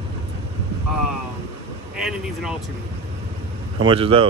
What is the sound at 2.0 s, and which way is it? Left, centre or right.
Speech, centre.